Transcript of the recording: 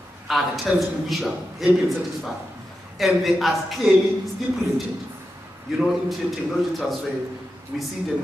Are the terms in which you are happy and satisfied. And they are clearly stipulated. You know, in technology transfer, we see the